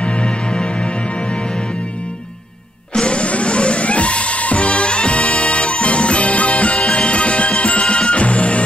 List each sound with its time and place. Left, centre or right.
0.0 s music: left
2.9 s music: left